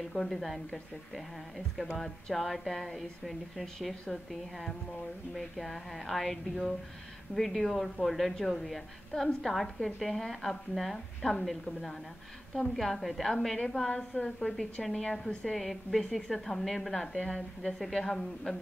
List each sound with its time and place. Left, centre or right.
0.1 s speech: centre
1.8 s a woman's voice: centre
13.8 s a woman's voice: centre